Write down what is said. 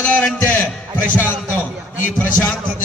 అంటే ప్రశాంతం. ఈ ప్రశాంతత.